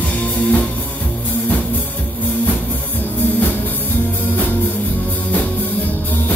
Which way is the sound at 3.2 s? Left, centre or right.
Left.